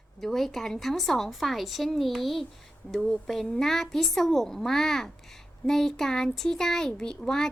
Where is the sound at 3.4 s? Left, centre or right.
Centre.